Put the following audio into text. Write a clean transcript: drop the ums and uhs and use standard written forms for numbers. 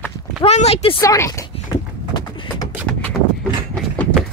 Run like the Sonic!